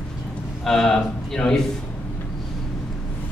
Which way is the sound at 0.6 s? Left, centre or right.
Centre.